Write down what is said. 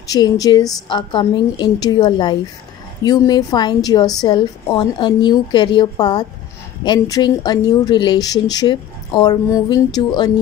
Changes are coming into your life. You may find yourself on a new career path, entering a new relationship, or moving to a